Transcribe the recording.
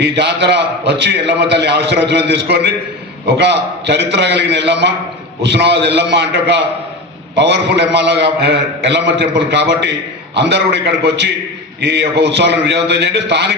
ఈ జాతర వచ్చి ఎల్లమ్మ తల్లి ఆశీర్వచనం తీసుకోండి. ఒక చరిత్ర కలిగిన ఎల్లమ్మ, హుస్నాబాద్ ఎల్లమ్మ అంటే ఒక పవర్ఫుల్ ఎల్లమ్మ టెంపుల్ కాబట్టి అందరూ కూడా ఇక్కడికి వచ్చి ఈ యొక్క ఉత్సవాలను విజయవంతం చేయండి. స్థానిక.